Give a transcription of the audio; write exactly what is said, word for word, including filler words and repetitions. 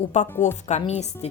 Упаковка містить.